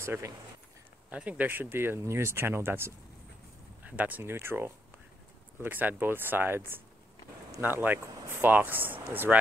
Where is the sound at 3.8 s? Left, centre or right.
Right.